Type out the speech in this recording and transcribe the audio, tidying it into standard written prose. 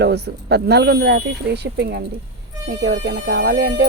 Blouse 1450 free shipping అండి. మీకు ఎవరికైనా కావాలి అంటే.